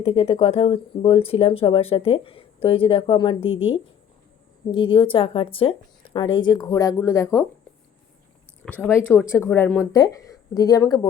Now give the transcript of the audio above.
খেতে খেতে কথা বলছিলাম সবার সাথে। তো এই যে দেখো আমার দিদিও চা খাচ্ছে। আর এই যে ঘোড়াগুলো দেখো, সবাই চড়ছে ঘোড়ার মধ্যে। দিদি আমাকে।